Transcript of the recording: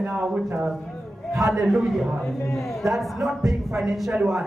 Na ukuthi Hallelujah. That's not being financially wise.